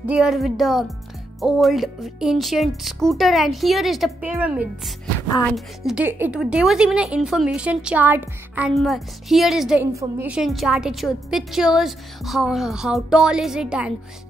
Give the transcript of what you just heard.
There with the old ancient scooter, and here is the pyramids, and there was even an information chart, and here is the information chart. It showed pictures, how tall is it and